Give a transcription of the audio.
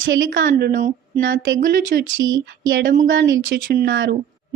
చెలికాండ్రును నా తెగులు చూచి ఎడముగా నిల్చుచున్నారు.